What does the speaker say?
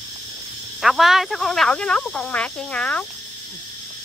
Ngọc ơi, sao con đội cái nón mà còn mạt vậy Ngọc?